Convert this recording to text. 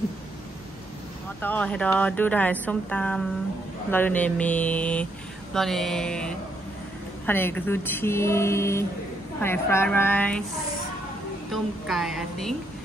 ต่อให้เราดูได้ส้มตำเราอยู่ในมีเราใน ภายในกระทูทีภายใน fried rice ต้มไก่ I think.